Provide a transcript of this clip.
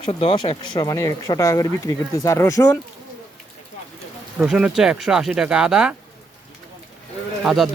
110, 100, মানে 100 টাকা করে বিক্রি করতেছে। আর রসুন, রসুন হচ্ছে 180 টাকা। আদা, আদা।